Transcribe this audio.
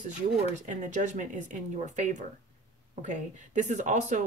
Is yours and the judgment is in your favor. Okay. This is also